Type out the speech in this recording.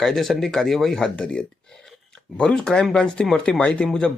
કાયદેસરની કાર્યવાહી હાથ ધરી હતી. ભરૂચ ક્રાઇમ બ્રાન્ચથી મળતી માહિતી મુજબ.